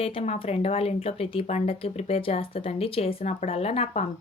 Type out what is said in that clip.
అయితే మా ఫ్రెండ్ వాళ్ళ ఇంట్లో ప్రతి పండగకి ప్రిపేర్ చేస్తుందండి. చేసినప్పుడల్లా నాకు.